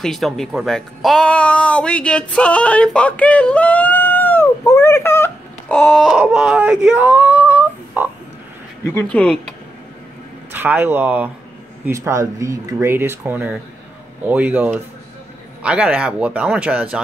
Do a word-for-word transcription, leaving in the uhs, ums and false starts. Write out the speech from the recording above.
Please don't be quarterback. Oh, we get Ty fucking Law. Where to go? Oh my god. You can take Ty Law, who's probably the greatest corner, or you go with, I gotta have a weapon. I wanna try that zombie.